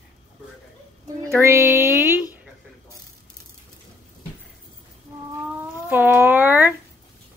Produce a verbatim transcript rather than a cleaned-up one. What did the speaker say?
Three. Four.